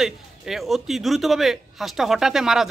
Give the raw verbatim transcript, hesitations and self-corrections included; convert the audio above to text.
অতি দ্রুতভাবে হাঁসটা হঠাৎ মারা যায়।